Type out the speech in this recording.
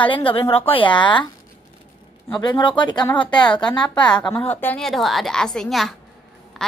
Kalian nggak boleh ngerokok ya. Nggak boleh ngerokok di kamar hotel. Karena apa? Kamar hotel ini ada AC-nya.